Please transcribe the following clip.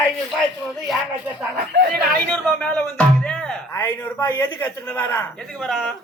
500 ரூபாய் எடுத்துட்டு வந்து ஏன் கட்டாங்க? 500 ரூபாய் மேல வந்துருக்குது. 500 ரூபாய் எதுக்கு எடுத்துக்கிட்டு வரான்? எதுக்கு வரான்?